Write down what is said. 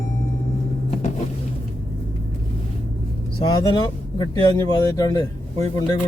സാധനം കിട്ടിയാഞ്ഞ് പാതായിട്ടാണ്ട് പോയി കൊണ്ടുപോയി.